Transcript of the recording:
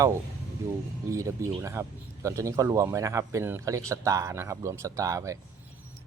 UVW นะครับ ส่วนตัวนี้ก็รวมไว้นะครับ เป็นเขาเรียก star นะครับ รวม star ไว้